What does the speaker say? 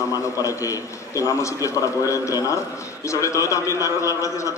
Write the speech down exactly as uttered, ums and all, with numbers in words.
Mano para que tengamos sitios para poder entrenar y sobre todo también daros las gracias a